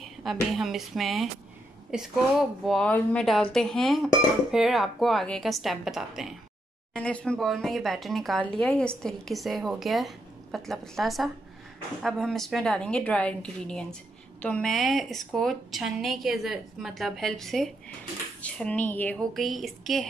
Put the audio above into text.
अभी हम इसमें इसको बॉल में डालते हैं और फिर आपको आगे का स्टेप बताते हैं। मैंने इसमें बॉल में ये बैटर निकाल लिया, ये इस तरीके से हो गया है पतला पतला सा। अब हम इसमें डालेंगे ड्राई इंग्रेडिएंट्स। तो मैं इसको छन्ने के मतलब हेल्प से, छन्नी ये हो गई, इसके।